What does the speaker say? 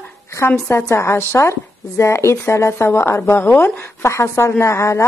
15 زائد 43، فحصلنا على.